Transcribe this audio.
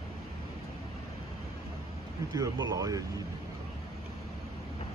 呢啲係乜乸嘢伊麵啊？